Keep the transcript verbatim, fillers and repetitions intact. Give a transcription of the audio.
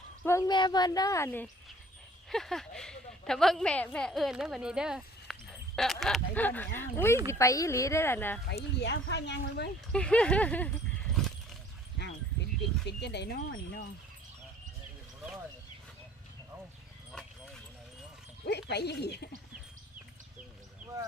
เบิ่งแม่เพิ่นเด้อนี่ ถ้าเบิ่งแม่แม่เอิ้นเด้อบัดนี้เด้อ ไปบ่นี่อ้าว อุ้ยสิไปอีหลีได้อล่ะนะ ไปอีหลีอ้าวพายางไว้เบิ่ง อ้าวเป็นเป็นเป็นจังไดน้อนี่น้อง อุ้ยไปอีหลี